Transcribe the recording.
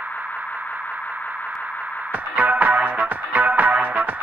(no speech)